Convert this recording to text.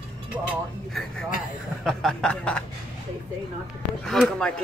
Well, you can try, but you can't. They say not to push. How come I